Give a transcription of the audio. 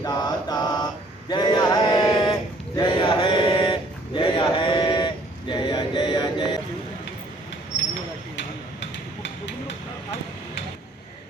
దాతా జయ హే జయ హే జయ హే జయ జయ జయ.